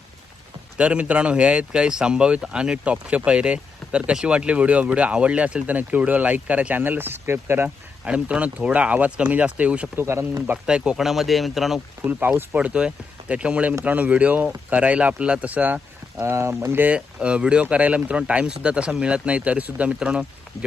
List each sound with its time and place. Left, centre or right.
0.8 s speech: centre; by 7.7 s right
8.0 s speech: centre
9.9 s speech: right
10.7 s speech: centre
12.5 s speech: centre
16.3 s speech: right
16.8 s speech: centre